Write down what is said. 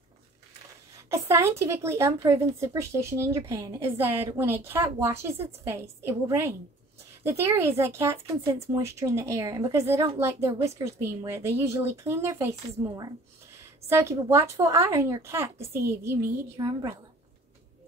A scientifically unproven superstition in Japan is that when a cat washes its face, it will rain. The theory is that cats can sense moisture in the air, and because they don't like their whiskers being wet, they usually clean their faces more. So keep a watchful eye on your cat to see if you need your umbrella.